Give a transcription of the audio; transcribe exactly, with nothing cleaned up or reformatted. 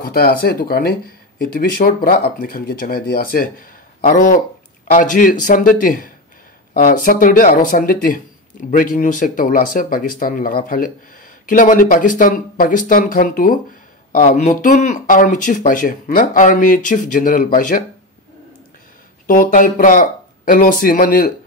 ঘটাই আছে। এইটো কাৰণে এইটো বি শ্বৰ্ট পৰা আপুনি খানকে জনাই দিয়া আছে। আৰু আজি ছানডেতে, ছেটাৰডে আৰু ছানডেতে ব্ৰেকিং নিউজ একটা ওলা আছে পাকিস্তান লগা ফালে। কিলা মানে পাকিস্তান পাকিস্তান খানটো নতুন আৰ্মি চিফ পাইছে না, army chief general পাইছে। তো তাই পৰা এল অ' চি মানে।